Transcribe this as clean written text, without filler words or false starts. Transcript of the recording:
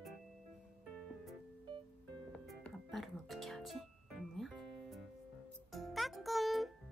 앞발은 어떻게 하지? 모모야? 까꿍.